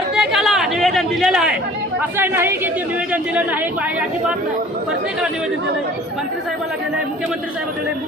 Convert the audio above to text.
प्रत्येकाला निवेदन दिलेलं आहे. असं नाही की ते निवेदन दिलं नाही, अजिबात नाही. प्रत्येकाला निवेदन दिलं आहे. मंत्री साहेबाला दिलं आहे, मुख्यमंत्री साहेबाला दिलं आहे.